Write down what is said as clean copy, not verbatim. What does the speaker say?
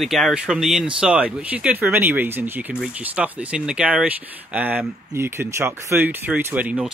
The garage from the inside, which is good for many reasons. You can reach your stuff that's in the garage, you can chuck food through to any naughty